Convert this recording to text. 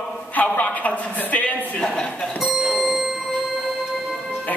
How Rock Hudson stands it.